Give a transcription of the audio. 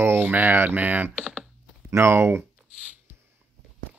Mad, man. No.